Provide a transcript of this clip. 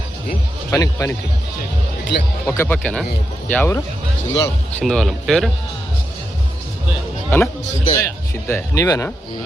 పనికి పనికి. ఇట్లే. ఒకే పక్కేనా? ఎవరు? సింధువాళం. సింధువాలం. పేరు అన్న? సిద్ధయ్య. సిద్ధయ్య. నీవేనా?